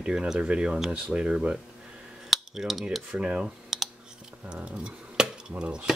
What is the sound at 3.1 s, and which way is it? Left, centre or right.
Speech, centre.